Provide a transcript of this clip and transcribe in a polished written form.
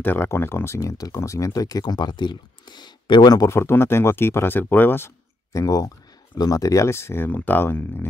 Enterrar con el conocimiento. El conocimiento hay que compartirlo. Pero bueno, por fortuna tengo aquí para hacer pruebas. Tengo los materiales montado en